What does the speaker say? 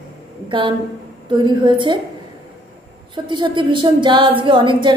গান তৈরি হয়েছে। সত্যি সত্যি ভীষণ, যা আজকে অনেক জায়গায়।